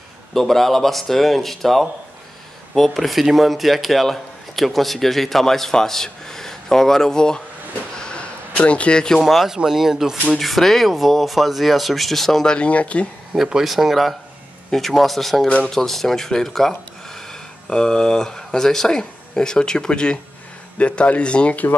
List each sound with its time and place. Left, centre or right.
0.3 s a man's voice: centre
7.9 s a sound: centre
9.2 s a man's voice: centre
10.3 s a man's voice: centre
12.4 s speech: left
13.3 s a man's voice: centre; by 21.6 s left